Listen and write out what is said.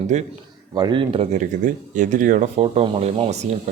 வழின்றது இருக்குது. எதிரியோட ஃபோட்டோ மூலயமா வசியம்.